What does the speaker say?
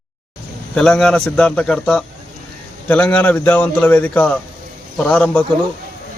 తెలంగాణ సిద్ధాంతకర్త, తెలంగాణ విద్యావంతుల వేదిక ప్రారంభకులు.